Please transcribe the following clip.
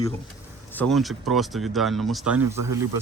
Салончик просто в ідеальному стані, взагалі без.